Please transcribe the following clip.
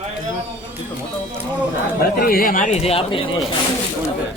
બત્રી છે, મારી છે, આપણી છે.